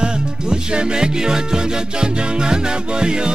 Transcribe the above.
Ushemegi wa chonjo chonjo ngana boyo.